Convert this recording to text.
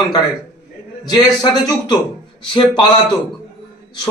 যে এর সাথে যুক্ত সে পালাতক।